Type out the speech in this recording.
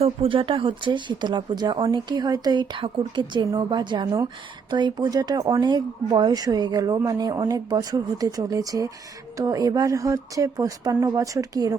তো পূজাটা হচ্ছে শীতলা পূজা। অনেকেই হয়তো এই ঠাকুরকে চেনো বা জানো। তো এই পূজাটা অনেক বয়স হয়ে গেল, মানে অনেক বছর হতে চলেছে। তো এবার হচ্ছে 55 বছর কি এরকম।